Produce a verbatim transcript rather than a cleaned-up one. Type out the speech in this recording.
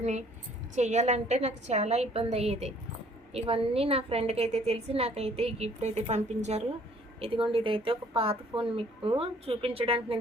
చెయ్యాలంటే నాకు చాలా ఇబ్బంది అయ్యేది. ఇవన్నీ నా ఫ్రెండ్కి అయితే తెలిసి నాకైతే ఈ గిఫ్ట్ అయితే పంపించారు. ఇదిగోండి, ఇదైతే ఒక పాత ఫోన్ మీకు చూపించడానికి నేను.